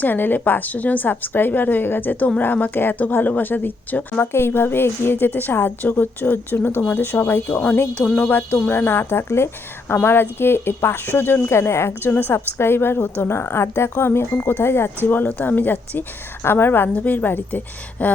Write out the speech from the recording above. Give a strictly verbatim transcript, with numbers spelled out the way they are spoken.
চ্যানেলে পাঁচশো জন সাবস্ক্রাইবার হয়ে গেছে। তোমরা আমাকে এত ভালোবাসা দিচ্ছ, আমাকে এইভাবে এগিয়ে যেতে সাহায্য করছো, ওর জন্য তোমাদের সবাইকে অনেক ধন্যবাদ। তোমরা না থাকলে আমার আজকে পাঁচশো জন কেন, একজনও সাবস্ক্রাইবার হতো না। আর দেখো আমি এখন কোথায় যাচ্ছি বলো তো? আমি যাচ্ছি আমার বান্ধবীর বাড়িতে।